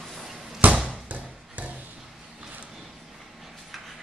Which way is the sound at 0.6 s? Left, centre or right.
Right.